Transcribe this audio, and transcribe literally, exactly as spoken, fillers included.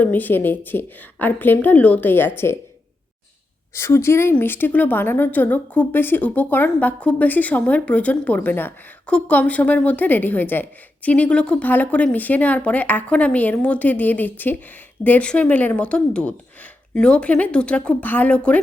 মিশিয়ে নিচ্ছি আর ফ্লেমটা লোতেই আছে। সুজির এই মিষ্টিগুলো বানানোর জন্য খুব বেশি উপকরণ বা খুব বেশি সময়ের প্রয়োজন পড়বে না, খুব কম সময়ের মধ্যে রেডি হয়ে যায়। চিনিগুলো খুব ভালো করে মিশিয়ে নেওয়ার পরে এখন আমি এর মধ্যে দিয়ে দিচ্ছি দেড়শো এমএলের মতন দুধ। লো ফ্লেমে দুধটা খুব ভালো করে।